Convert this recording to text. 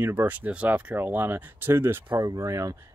University of South Carolina to this program.